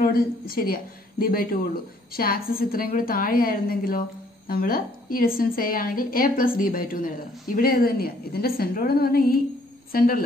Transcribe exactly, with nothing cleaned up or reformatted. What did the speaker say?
ശരിയാ D by two ഉള്ളൂ. പക്ഷെ ആക്സിസ് ഇത്രയും കൂടി താഴെയായിരുന്നെങ്കിലോ നമ്മൾ ഈ ഡിസ്റ്റൻസ് എ ആണെങ്കിൽ A plus D by two എന്ന് എഴുതണം. ഇവിടെ അത് തന്നെയാണ്. ഇതിന്റെ സെൻട്രോയിഡ് എന്ന് പറഞ്ഞാൽ ഈ സെന്ററിലാണ്.